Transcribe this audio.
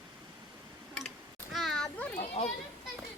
ആ, അത് പറഞ്ഞു.